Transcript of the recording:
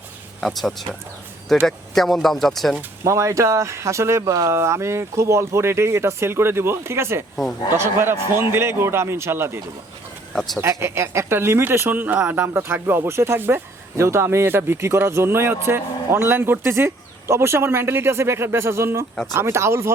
আচ্ছা আচ্ছা, তো এটা কেমন দাম চাচ্ছেন? মামা এটা আসলে আমি খুব অল্প রেটেই এটা সেল করে দিব, ঠিক আছে? দর্শক ভাইরা ফোন দিলেই গরুটা আমি ইনশাল্লাহ দিয়ে দেবো। আচ্ছা আচ্ছা। একটা লিমিটেশন দামটা থাকবে, অবশ্যই থাকবে, যেহেতু আমি এটা বিক্রি করার জন্যই হচ্ছে অনলাইন করতেছি, তো অবশ্যই আমার মেন্টালিটি আছে বেচার জন্য। আমি তো আউল।